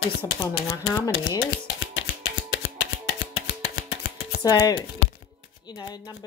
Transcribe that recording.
Discipline and a harmony is. So, you know, number